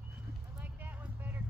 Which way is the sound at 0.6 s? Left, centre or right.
Right.